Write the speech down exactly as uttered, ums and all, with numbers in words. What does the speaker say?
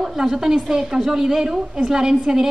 La J N C que jo lidero és l'herència directa.